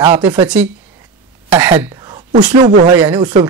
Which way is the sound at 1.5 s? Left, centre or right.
Centre.